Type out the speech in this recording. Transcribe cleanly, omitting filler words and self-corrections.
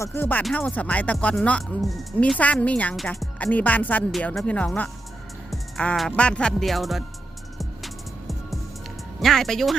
ก็คือบ้านเฮาสมัยแตะกอนเนาะ มีซ่านมีหยังจ้ะอันนี้บ้านสั้นเดียวนะพี่น้องเนาะ บ้านสั้นเดียวโดด ย้ายไปอยู่